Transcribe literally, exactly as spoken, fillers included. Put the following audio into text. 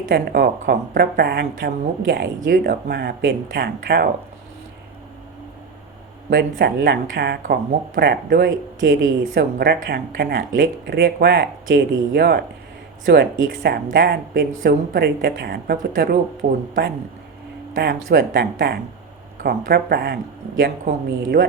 ตะวันออกของพระปรางค์ทำมุขใหญ่ยื่นออกมาเป็นทางเข้า บนสันหลังคาของมุขประดับด้วยเจดีย์ทรงระฆังขนาดเล็กเรียกว่าเจดีย์ยอด ส่วนอีกสามด้านเป็นซุ้มประดิษฐานพระพุทธรูปปูนปั้น ตามส่วนต่างๆของพระปรางค์ยังคงมีลวด